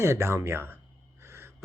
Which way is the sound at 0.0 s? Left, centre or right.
Right.